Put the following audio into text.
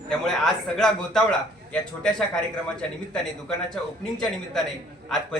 त्यामुळे आज सगळा गोतावळा या छोट्याशा कार्यक्रमाच्या निमित्ताने, दुकानाच्या ओपनिंगच्या निमित्ताने आज.